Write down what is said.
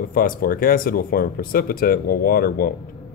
But phosphoric acid will form a precipitate while water won't.